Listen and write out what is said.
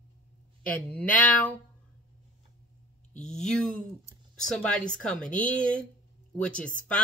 And now somebody's coming in, which is fine.